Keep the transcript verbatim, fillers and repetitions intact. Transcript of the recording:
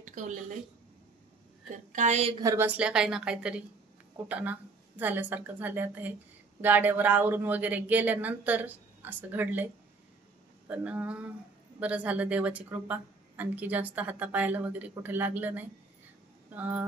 अटकवलेलं आहे. तर काय घर बसल्या काही ना काहीतरी कुटाणा झाल्यासारखं झालं. आता हे गाड्यावर आवरून वगैरे गेल्यानंतर असं घडलंय, पण बरं झालं, देवाची कृपा, आणखी जास्त हातापायाला वगैरे कुठे लागलं नाही.